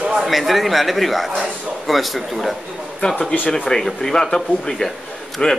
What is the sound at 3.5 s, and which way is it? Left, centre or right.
Speech, centre.